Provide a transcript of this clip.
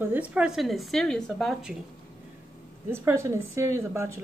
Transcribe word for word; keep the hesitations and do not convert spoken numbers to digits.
So this person is serious about you. This person is serious about you.